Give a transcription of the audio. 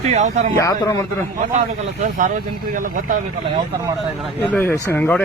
ಯಾವ ತರ? ಯಾವ ಥರ ಮಾಡ್ತೀರ? ಗೊತ್ತಾಗಬೇಕಲ್ಲ ಸರ್, ಸಾರ್ವಜನಿಕರಿಗೆಲ್ಲ ಗೊತ್ತಾಗಬೇಕಲ್ಲ ಯಾವ ತರ ಮಾಡ್ತಾ ಇದಾರೆ. ಇಲ್ಲಿ ಗೌಡ.